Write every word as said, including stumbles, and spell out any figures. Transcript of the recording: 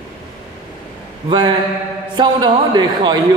Và sau đó để khỏi hiểu.